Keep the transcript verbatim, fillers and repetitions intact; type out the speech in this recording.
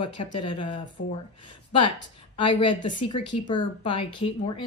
What kept it at a four. But I read The Secret Keeper by Kate Morton.